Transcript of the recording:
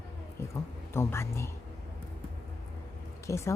이거 너무 많네. 이렇게 해서.